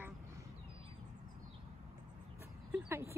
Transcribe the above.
I